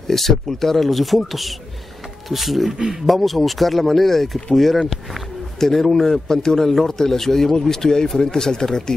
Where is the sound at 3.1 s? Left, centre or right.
Centre.